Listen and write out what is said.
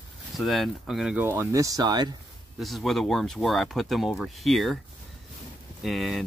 So then I'm gonna go on this side. This is where the worms were. I put them over here, and